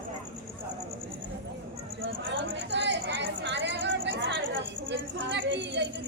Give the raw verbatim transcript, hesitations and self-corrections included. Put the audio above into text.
সাড়ে এগারোটায় ছাড়বে।